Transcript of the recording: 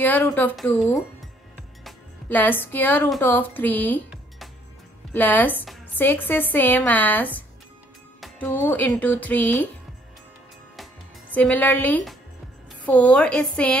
Square root of 2 plus square root of 3 plus 6 is same as 2 into 3. Similarly, 4 is same